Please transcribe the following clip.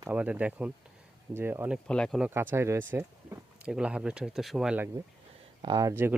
আমাদের দেখুন যে অনেক ফল এখনও কাঁচাই রয়েছে, এগুলো হারভেস্ট হতে সময় লাগবে। আর যেগুলো